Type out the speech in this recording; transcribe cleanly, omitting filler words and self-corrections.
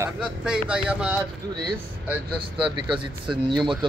I'm not paid by Yamaha to do this. I just because it's a new motor.